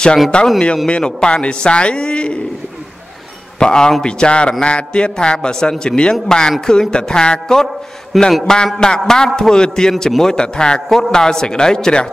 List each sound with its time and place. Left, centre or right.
0.3 s a man's voice: left
3.5 s a man's voice: centre
8.1 s a man's voice: centre
8.7 s a man's voice: centre